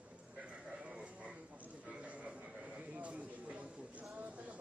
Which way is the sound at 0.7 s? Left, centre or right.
Right.